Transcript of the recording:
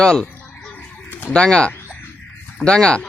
জল, ডাঙা, ডাঙা।